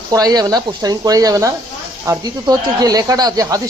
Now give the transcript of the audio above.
করাই যাবে না, পোস্টারিং করাই যাবে না। আর দ্বিতীয়ত হচ্ছে যে লেখাটা, যে হাদিস।